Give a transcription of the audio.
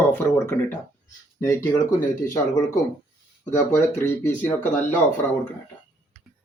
Offer കൊടുക്കുന്നുണ്ട് കേട്ടോ. നൈറ്റികൾക്കും nightie ഷാളുകൾക്കും അതേപോലെ 3 പീസിനൊക്കെ നല്ല ഓഫറാണ് കൊടുക്കണം കേട്ടോ.